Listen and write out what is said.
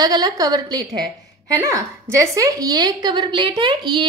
अलग अलग cover plate है, है ना। जैसे ये एक कवर प्लेट है, ये।